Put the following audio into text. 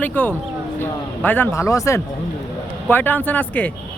আলাইকুম ভাইজান, ভালো আছেন? কয়টা আনছেন আজকে?